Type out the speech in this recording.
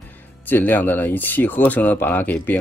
尽量的呢一气呵成的把它给编。